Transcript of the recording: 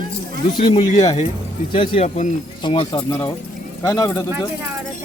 दुसरी मुलगी आहे, तिच्याशी आपण संवाद साधणार आहोत. काय नाव बेटा तुझं? माझे नाव.